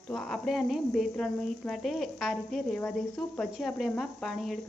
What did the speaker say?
તો આપણે આને 2-3 મિનિટ માટે આ રીતે રહેવા દઈશું. પછી આપણે એમાં પાણી એડ